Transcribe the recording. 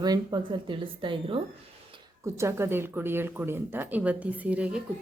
Comment ಬಾಕ್ಸಲ್ಲಿ ತಿಳಿಸ್ತಾ ಇದ್ರು, ಕುಚ್ಚಾಕೋದು ಹೇಳ್ಕೊಡಿ ಹೇಳ್ಕೊಡಿ ಅಂತ. ಇವತ್ತು ಈ ಸೀರೆಗೆ.